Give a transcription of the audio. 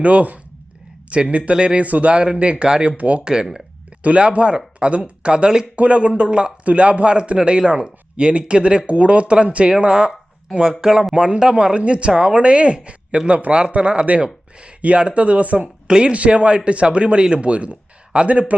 No, ചെന്നിത്തലയുടെ സുധാകരൻ്റെ കാര്യം പോക്ക് തന്നെ. തുലാഭാരം, അതും കദളിക്കുല കൊണ്ടുള്ള തുലാഭാരത്തിനിടയിലാണ് എനിക്കെതിരെ കൂടോത്രം ചെയ്യണ ആ മക്കളെ മണ്ട മറിഞ്ഞ് ചാവണേ എന്ന പ്രാർത്ഥന അദ്ദേഹം ഈ അടുത്ത ദിവസം ക്ലീൻ ഷേവായിട്ട് ശബരിമലയിലും പോയിരുന്നു. അതിന്.